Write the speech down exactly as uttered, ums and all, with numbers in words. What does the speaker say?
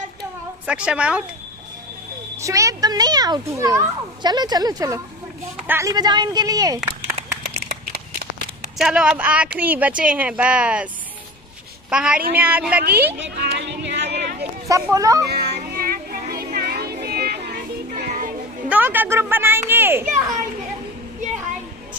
सक्षम आउट। श्वेत तुम नहीं आउट हुए हो। चलो चलो चलो, ताली बजाओ इनके लिए। चलो अब आखिरी बचे हैं बस। पहाड़ी में आग लगी, सब बोलो। दो का ग्रुप बनाएंगे।